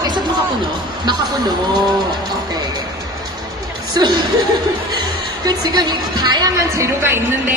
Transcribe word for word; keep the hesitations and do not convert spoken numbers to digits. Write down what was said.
Is it makapuno? Makapuno. Okay. So, 그 지금 이 다양한 재료가 있는데.